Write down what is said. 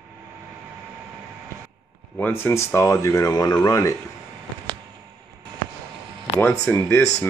Once installed, you're going to want to run it. Once in this